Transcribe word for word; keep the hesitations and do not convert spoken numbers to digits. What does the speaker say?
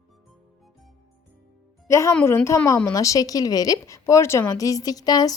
Ve hamurun tamamına şekil verip borcama dizdikten